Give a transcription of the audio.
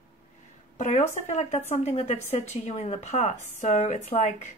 But I also feel like that's something that they've said to you in the past. So it's like,